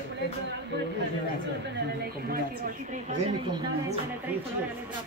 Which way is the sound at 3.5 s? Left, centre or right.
Centre.